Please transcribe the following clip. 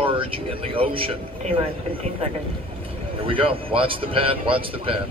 Large in the ocean. T minus 15 seconds. Here we go. Watch the pad, watch the pad.